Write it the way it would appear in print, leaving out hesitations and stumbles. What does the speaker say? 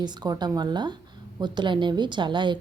తీసుకోవటం వల్ల ఒత్తులు అనేవి చాలా.